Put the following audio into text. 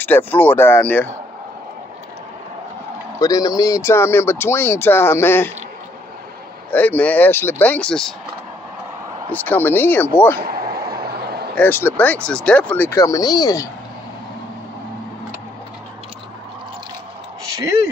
That floor down there. But in the meantime, in between time, man, hey, man, Ashley Banks is coming in, boy. Ashley Banks is definitely coming in. Sheesh.